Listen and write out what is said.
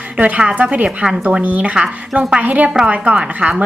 โดยทาเจ้าผลิตภัณฑ์ตัวนี้นะคะ ลงไปให้เรียบร้อยก่อนนะคะ